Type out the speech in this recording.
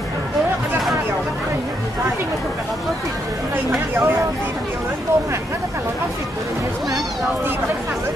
เออราคา เดียว อะไรอย่างเงี้ยจริงมันถูก890อะไรอย่างเงี้ย เดียวเนี่ย4,000เดียวเลย ตรงอ่ะน่าจะ890อะไรอย่างเงี้ยใช่ไหม เรา 4,000เดียวเลย